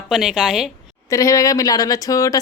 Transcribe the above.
पण एक आहे. तर हे बघा, मी लाडूला छोटं.